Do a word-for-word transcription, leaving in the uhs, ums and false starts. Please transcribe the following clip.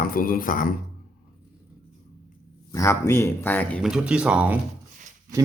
มศูนย์ศูนย์สาม นะครับ นี่แตกอีกเป็นชุดที่สอง